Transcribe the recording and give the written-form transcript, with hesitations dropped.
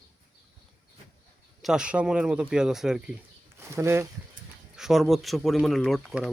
400 মনের মতো পেঁয়াজ আছে আর কি। এখানে সর্বোচ্চ পরিমাণে লোড করা।